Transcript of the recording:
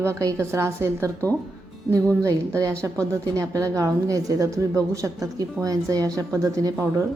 किंवा काही कचरा असेल तर तो निघून जाईल. तर अशा पद्धतीने आपल्याला गाळून घ्यायचे. तर तुम्ही बघू शकतात की पोह्यांचं अशा पद्धतीने पावडर.